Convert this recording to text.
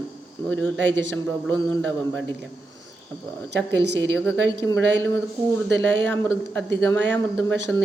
ഒരു digestion problem ഒന്നും ഉണ്ടാവാൻ പാടില്ല. അപ്പോൾ ചക്കലശ്ശേരിയൊക്കെ കഴിക്കുമ്പോഴായാലും അത് കൂടുതലായി അധികമായ അമൃതും വിഷം.